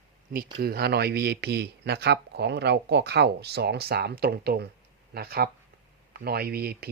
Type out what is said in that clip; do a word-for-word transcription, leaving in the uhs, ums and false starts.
นี่คือฮานอย วี ไอ พี นะครับ ของเราก็เข้า สอง สาม ตรงๆนะครับ นอย วี ไอ พี